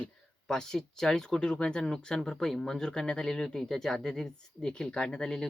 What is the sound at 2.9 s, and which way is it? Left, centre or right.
Speech, left.